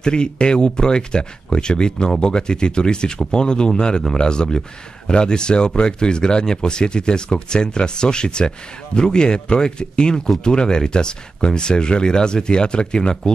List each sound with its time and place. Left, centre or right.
0.0 s speech: left